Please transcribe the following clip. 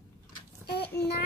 8, 9.